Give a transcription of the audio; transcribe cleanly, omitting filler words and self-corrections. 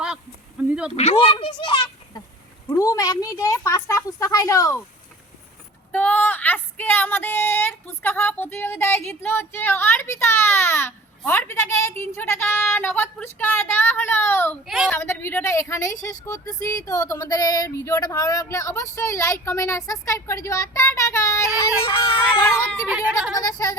Room 1 মিনিটে 5টা ফুচকা খাইলো। তো আজকে আমাদের ফুচকা খাওয়া প্রতিযোগিতায় জিতলো হচ্ছে অর্পিতা। অর্পিতাকে 300 টাকা নগদ পুরস্কার দেওয়া হলো। তো আমাদের ভিডিওটা এখানেই শেষ করতেছি। তো তোমাদের ভিডিওটা ভালো লাগলে অবশ্যই লাইক, কমেন্ট আর সাবস্ক্রাইব করে দিও। টাটা গাইস, পরবর্তী ভিডিওটা তোমাদের সাথে।